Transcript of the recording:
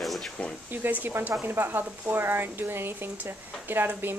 Yeah, what's your point? You guys keep on talking about how the poor aren't doing anything to get out of being